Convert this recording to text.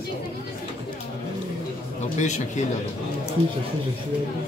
Jel piše 1000? Piše 1000.